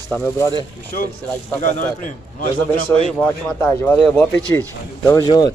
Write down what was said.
Tá, meu brother? Fechou? Felicidade tá completa. Obrigadão, meu primo. Deus abençoe, uma ótima tarde. Valeu, bom apetite. Tamo junto.